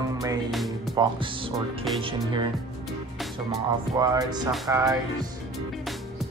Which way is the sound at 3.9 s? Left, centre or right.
Centre.